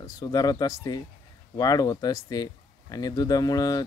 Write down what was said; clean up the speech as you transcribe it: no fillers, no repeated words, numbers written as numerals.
सुधारत असते, वाढ होत असते आणि दुधामुळं.